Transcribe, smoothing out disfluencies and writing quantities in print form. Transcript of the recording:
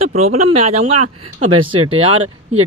तो प्रॉब्लम में आ जाऊंगा। अबे सेठ यार, ये।